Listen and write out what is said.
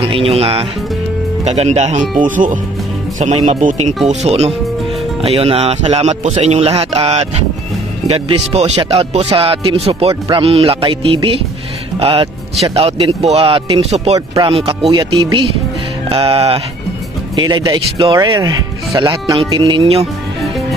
Inyong kagandahang puso, sa may mabuting puso, no. Ayun, salamat po sa inyong lahat at God bless po. Shout out po sa team support from Lakay TV. At shout out din po team support from Kakuya TV. Eli the Explorer, sa lahat ng team ninyo.